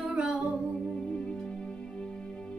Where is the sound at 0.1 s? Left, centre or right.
Centre.